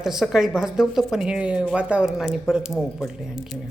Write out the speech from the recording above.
तर सकाळी भाजलं होतं, पण हे वातावरणाने परत मऊ पडले आणखी.